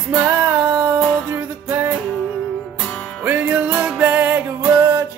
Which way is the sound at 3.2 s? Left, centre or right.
Right.